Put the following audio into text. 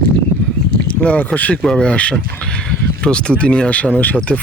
আকস্মিকভাবে আসা, প্রস্তুতি নিয়ে আসানোর সাথে।